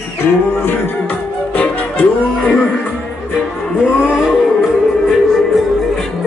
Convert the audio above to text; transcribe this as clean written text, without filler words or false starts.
Boy, boy, boy.